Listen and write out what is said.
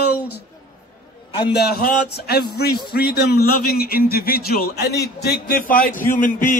And their hearts, every freedom-loving individual, any dignified human being.